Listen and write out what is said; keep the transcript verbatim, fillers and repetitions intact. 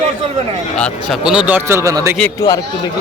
চলবে না। আচ্ছা, কোনো দর চলবে না। দেখি একটু আরেকটু দেখি।